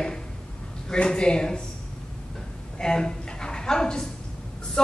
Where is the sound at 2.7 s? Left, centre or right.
Centre.